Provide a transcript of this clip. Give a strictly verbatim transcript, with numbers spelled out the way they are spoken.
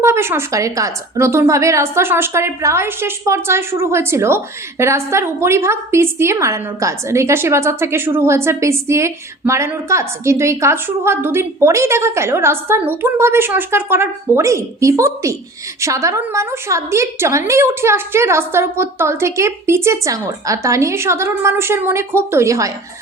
ভাবে সংস্কারের কাজ। নতুনভাবে রাস্তা সংস্কারের প্রায় শেষ পর্যায়ে শুরু হয়েছিল রাস্তার উপরিভাগ পিচ দিয়ে মারানোর কাজ। নিকাশি বাজার থেকে শুরু হয়েছে পিচ দিয়ে মারানোর কাজ, কিন্তু এই কাজ শুরু হওয়ার দুদিন পরেই দেখা গেল রাস্তা নতুনভাবে সংস্কার করার পরেই বিপত্তি। সাধারণ মানুষ হাত দিয়ে টানলেই উঠে আসছে রাস্তার উপর তল থেকে পিচের চাঙড়, আর তা নিয়ে সাধারণ মানুষের মনে ক্ষোভ তৈরি হয়।